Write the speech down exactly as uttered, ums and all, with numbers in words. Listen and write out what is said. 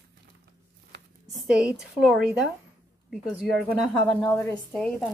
State Florida, because you are gonna have another state.